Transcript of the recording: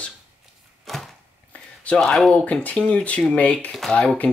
So I will continue to make,